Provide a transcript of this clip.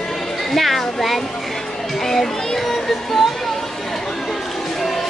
Now then,